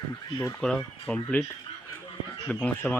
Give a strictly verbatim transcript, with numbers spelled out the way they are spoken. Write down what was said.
Load করা complete. Bangla.